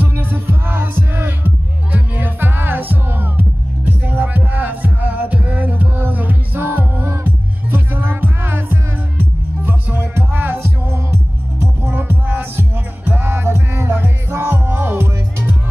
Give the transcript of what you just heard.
Souvenirs s'effacent de mille façons, laissant la place à de nouveaux horizons. Face à l'impasse, force et passion, pour prendre place sur la voie de la raison. Ouais.